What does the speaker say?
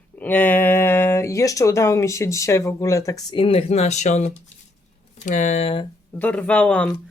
Jeszcze udało mi się dzisiaj w ogóle tak z innych nasion dorwałam.